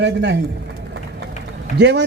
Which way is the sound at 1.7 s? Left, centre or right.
Right.